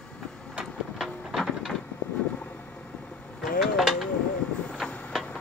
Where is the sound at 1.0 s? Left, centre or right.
Centre.